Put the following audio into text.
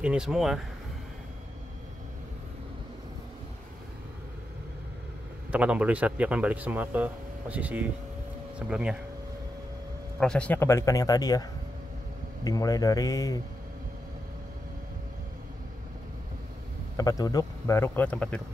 Ini semua, tekan tombol reset, dia akan balik semua ke posisi sebelumnya. Prosesnya kebalikan yang tadi ya, dimulai dari tempat duduk baru ke tempat duduk.